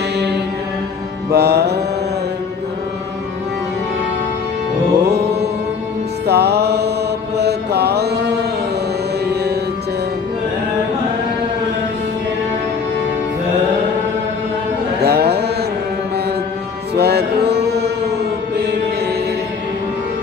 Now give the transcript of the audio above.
Om Sthapakaya Cha Dharma Swarupine.